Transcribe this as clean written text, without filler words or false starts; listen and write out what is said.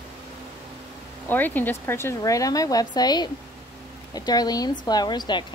Or you can just purchase right on my website at darlenesflowers.com.